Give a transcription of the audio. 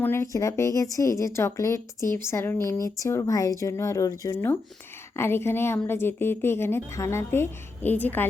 মনের খিদা পেয়ে গেছে, এই যে চকলেট চিপস আরও নিয়ে নিচ্ছে ওর ভাইয়ের জন্য আর ওর জন্য। আর এখানে আমরা যেতে যেতে এখানে থানাতে এই যে কালী।